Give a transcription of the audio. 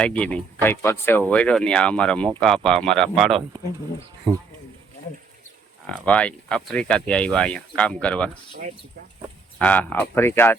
લાગી નહીં, કઈ પરસેવો વળ્યો નહીં. આ અમારા મોકા આપા, અમારા પાડો. હા ભાઈ, આફ્રિકાથી આવ્યા અહીંયા કામ કરવા. હા, આફ્રિકા.